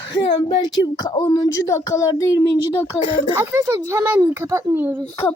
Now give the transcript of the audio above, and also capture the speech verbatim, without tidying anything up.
Yani belki onuncu dakikalarda, yirminci dakikalarda. Arkadaşlar, hemen kapatmıyoruz.